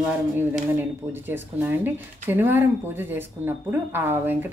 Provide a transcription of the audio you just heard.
శనివారం ఈ విధంగా నేను పూజ చేసుకున్నానండి. శనివారం పూజ చేసుకున్నప్పుడు ఆ వెంకట